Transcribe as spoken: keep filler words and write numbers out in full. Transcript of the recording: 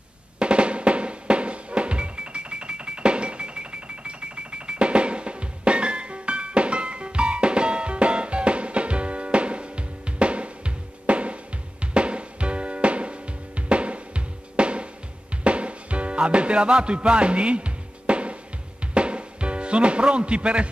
Avete lavato i panni? Sono pronti per essere